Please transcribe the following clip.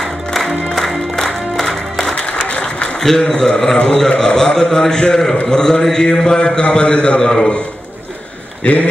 Келиңиздер, мына бул жака Бакыт Алишеров, Мырзали Жээнбаев композиторлорубуз. Эми.